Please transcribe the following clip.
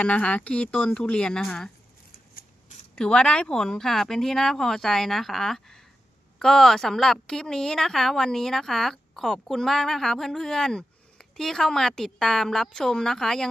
นะคะขี้ต้นทุเรียนนะคะ ถือว่าได้ผลค่ะ เป็นที่น่าพอใจนะคะ ก็สำหรับคลิปนี้นะคะ วันนี้นะคะ ขอบคุณมากนะคะ เพื่อนๆ ที่เข้ามาติดตามรับชมนะคะยัง